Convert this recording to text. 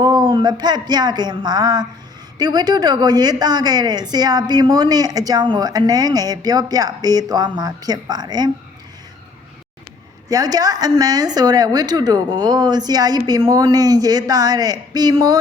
မဖတ်ပြခင်မှာ ဒီဝတ္ထုတော်ကိုရေးသားခဲ့တဲ့ဆရာပီမိုးနှင်းအကြောင်းကိုအနည်းငယ်ပြောပြပေးသွားမှာဖြစ်ပါတယ်။ယောက်ျားအမှန်ဆိုတဲ့ဝတ္ထုတော်ကိုဆရာကြီးပီမိုးနှင်းရေးသားတဲ့ပီမိုး